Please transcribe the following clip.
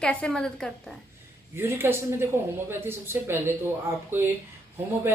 कैसे मदद करता है? यूरिक एसिड में देखो, होम्योपैथी सबसे पहले तो आपको होम्योपैथी।